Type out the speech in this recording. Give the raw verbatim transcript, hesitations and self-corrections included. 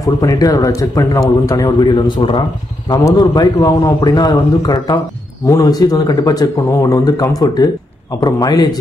Full பண்ணிவிட்டு அதோட check பண்ணிட்டு நான் உங்களுக்கு வந்து தனியாக ஒரு வீடியோவில் வந்து சொல்கிறேன். நம்ம வந்து ஒரு பைக் வாங்கணும் அப்படின்னா அது வந்து கரெக்டாக மூணு விஷயத்தை வந்து கண்டிப்பாக செக் பண்ணுவோம். ஒன்று வந்து கம்ஃபர்ட்டு, அப்புறம் மைலேஜ்.